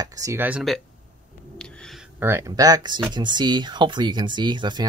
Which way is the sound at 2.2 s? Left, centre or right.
Centre.